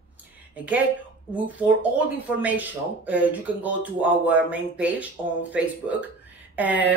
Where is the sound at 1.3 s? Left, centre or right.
Centre.